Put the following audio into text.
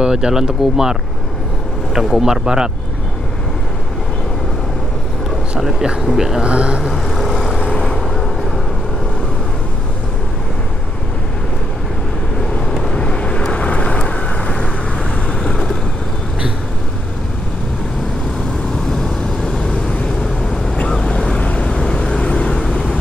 Jalan Teuku Umar, Teuku Umar Barat. Salib ya.